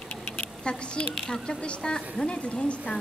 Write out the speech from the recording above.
作詞・作曲した米津玄師さん。